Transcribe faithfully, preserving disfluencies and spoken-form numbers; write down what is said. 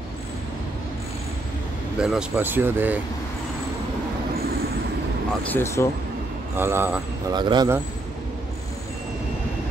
Del espacio de acceso a la, a la grada.